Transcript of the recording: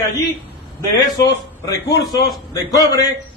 Allí de esos recursos de cobre.